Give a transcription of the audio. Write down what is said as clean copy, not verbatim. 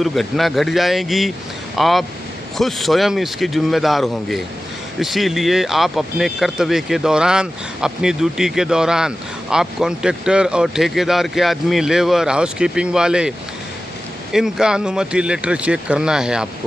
दुर्घटना घट जाएगी, आप खुद स्वयं इसके जिम्मेदार होंगे। इसीलिए आप अपने कर्तव्य के दौरान, अपनी ड्यूटी के दौरान आप कॉन्ट्रैक्टर और ठेकेदार के आदमी, लेबर, हाउसकीपिंग वाले, इनका अनुमति लेटर चेक करना है आपको।